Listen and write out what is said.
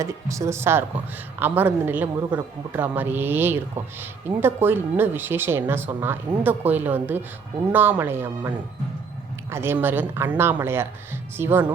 சிறுசாக இருக்கும். அமர்ந்த நிலையில் முருகரை கும்பிட்ற மாதிரியே இருக்கும். இந்த கோயில் இன்னும் விசேஷம் என்ன சொன்னால், இந்த கோயிலில் வந்து உண்ணாமலை அம்மன், அதே மாதிரி வந்து அண்ணாமலையார், சிவனும்.